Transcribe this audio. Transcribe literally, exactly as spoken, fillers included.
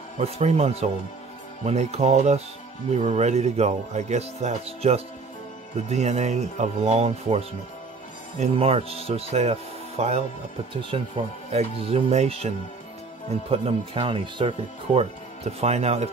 Or three months old. When they called us, we were ready to go. I guess that's just the D N A of law enforcement. In March, Cercea filed a petition for exhumation in Putnam County Circuit Court to find out if